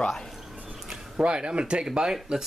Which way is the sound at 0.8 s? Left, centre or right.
Centre.